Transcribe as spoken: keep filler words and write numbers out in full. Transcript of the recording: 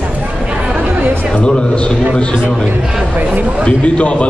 Allora, signore e signori, vi invito a ballare.